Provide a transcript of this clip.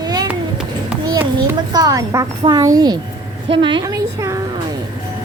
เล่นมีอย่างนี้มาก่อน ปลั๊กไฟ ใช่ไหม ไม่ใช่